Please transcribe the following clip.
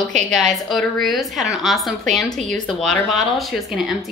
Okay guys, Otaroo's had an awesome plan to use the water bottle. She was gonna empty